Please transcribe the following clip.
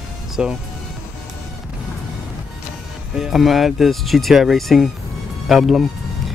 So yeah, I'm gonna add this GTI Racing emblem.